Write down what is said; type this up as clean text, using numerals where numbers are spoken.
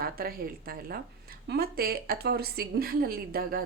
ಆ ಥರ ಹೇಳ್ತಾ ಇಲ್ಲ. ಮತ್ತು ಅಥವಾ ಅವರು ಸಿಗ್ನಲಲ್ಲಿದ್ದಾಗ.